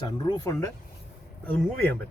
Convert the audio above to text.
Sunroof ഉണ്ട്, അത് move ചെയ്യാൻ പറ്റും.